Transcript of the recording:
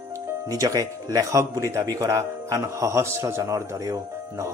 নিজকে লেখক বুলি দাবী কৰা আন সহস্ৰজনৰ দৰেও নহয়।